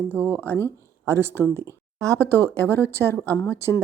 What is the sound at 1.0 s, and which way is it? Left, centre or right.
Speech, right.